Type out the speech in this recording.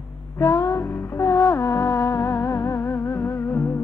Don't cry.